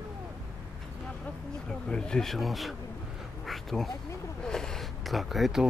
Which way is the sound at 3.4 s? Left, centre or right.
Centre.